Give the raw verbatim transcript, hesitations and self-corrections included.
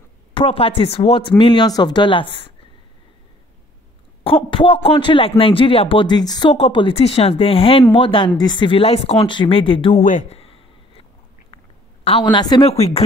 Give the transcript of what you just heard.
Properties worth millions of dollars. Co- poor country like Nigeria, but the so-called politicians, they earn more than the civilized country may they do well. And una say make we gree.